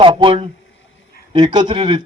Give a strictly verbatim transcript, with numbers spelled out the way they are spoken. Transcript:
आपण एकत्रित.